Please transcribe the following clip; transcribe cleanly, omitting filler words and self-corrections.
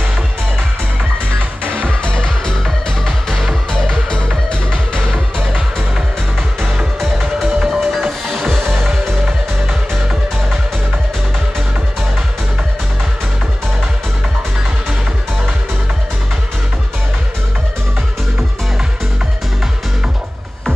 (no speech)